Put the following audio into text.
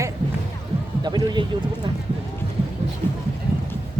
เดี๋ยวไปดูใน YouTube นะ